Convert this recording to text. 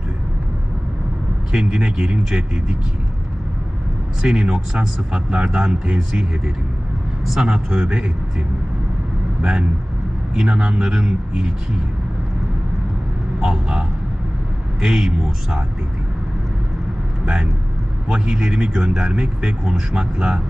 Kendine gelince dedi ki, seni noksan sıfatlardan tenzih ederim, sana tövbe ettim. Ben inananların ilkiyim. Allah, ey Musa dedi. Ben vahiylerimi göndermek ve konuşmakla